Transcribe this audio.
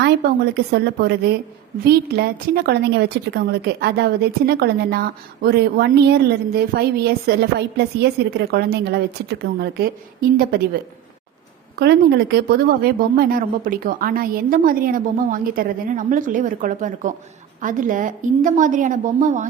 நான் இப்போ உங்களுக்கு சொல்ல போகிறது வீட்டில் சின்ன குழந்தைங்க வச்சுட்டு இருக்கவங்களுக்கு, அதாவது சின்ன குழந்தைன்னா ஒரு 1 இயர்லேருந்து 5 இயர்ஸ் இல்லை 5+ இயர்ஸ் இருக்கிற குழந்தைங்கள வச்சுட்டு இருக்கவங்களுக்கு இந்த பதிவு. குழந்தைங்களுக்கு பொதுவாகவே பொம்மைனா ரொம்ப பிடிக்கும். ஆனால் எந்த மாதிரியான பொம்மை வாங்கி தர்றதுன்னு நம்மளுக்குள்ளே ஒரு குழப்பம் இருக்கும். அதில் இந்த மாதிரியான பொம்மை வாங்கி